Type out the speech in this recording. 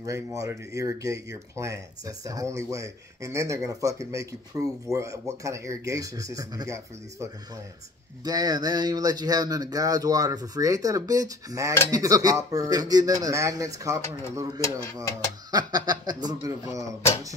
Rainwater to irrigate your plants. That's the only way. And then they're gonna fucking make you prove what kind of irrigation system you got for these fucking plants. Damn, they don't even let you have none of God's water for free. Ain't that a bitch? Magnets, copper, magnets, copper, and a little bit of what's